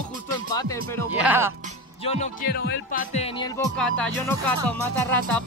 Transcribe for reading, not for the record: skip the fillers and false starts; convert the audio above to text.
Justo empate, pero bueno. Yo no quiero el pate ni el bocata, yo no cato, mata rata.